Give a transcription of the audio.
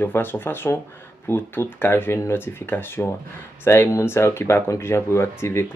Yon fason pou tout ka jwenn notifikasyon an. Sa e moun sa yo ki pa konn kijan pou yo aktive.